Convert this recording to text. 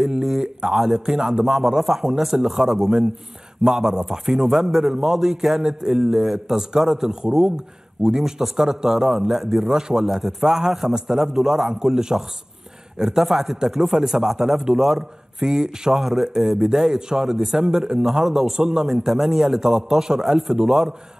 اللي عالقين عند معبر رفح والناس اللي خرجوا من معبر رفح. في نوفمبر الماضي كانت تذكرة الخروج، ودي مش تذكرة طيران، لا دي الرشوة اللي هتدفعها 5000 دولار عن كل شخص. ارتفعت التكلفة ل 7000 دولار في بداية شهر ديسمبر. النهاردة وصلنا من 8 ل 13 ألف دولار.